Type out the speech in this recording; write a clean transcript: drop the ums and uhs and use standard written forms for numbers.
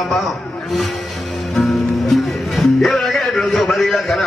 Ban. I bɛna kɛ donso bali la ka na.